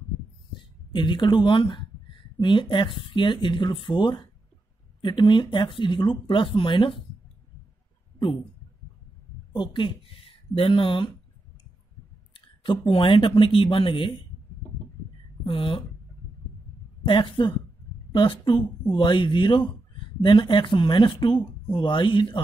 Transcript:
Is equal to 1 mean x square is equal to 4. It means x is equal to plus minus 2. Okay, then so point اپنے کی بن گئے؟ X plus 2 y 0, then x minus 2 y is.